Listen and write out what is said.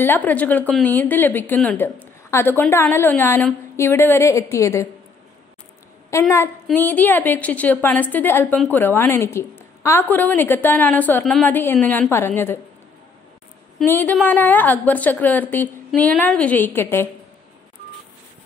എല്ലാ പ്രജകൾക്കും നീതി ലഭിക്കുന്നുണ്ട്. അതുകൊണ്ടാണല്ലോ ഞാനും ഇവിടെ വരെ എത്തിയത്. എന്നാൽ നീതിയെ അപേക്ഷിച്ച് പണസ്ഥിതി അല്പം കുറവാണെനിക്ക്. ആ കുറവ് നികത്താനാണ് സ്വർണം മതി എന്ന് ഞാൻ പറഞ്ഞത്. നീതിമാനായ അക്ബർ ചക്രവർത്തി നീണാൾ വിജയിക്കട്ടെ.